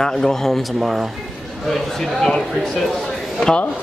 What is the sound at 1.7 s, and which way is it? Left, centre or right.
Speech, centre.